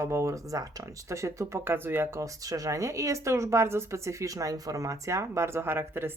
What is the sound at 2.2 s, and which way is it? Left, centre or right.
Speech, right.